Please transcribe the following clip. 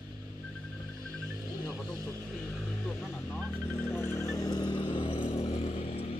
Yog qhov rooj tus ti tuaj sab nram no.